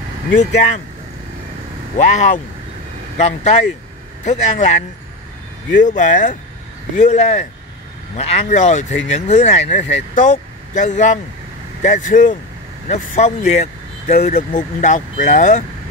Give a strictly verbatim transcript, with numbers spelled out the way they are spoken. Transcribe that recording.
Như cam, quả hồng, cần tây, thức ăn lạnh, dưa bể, dưa lê. Mà ăn rồi thì những thứ này nó sẽ tốt cho gân, cho xương, nó phong nhiệt, trừ được mụn độc lở.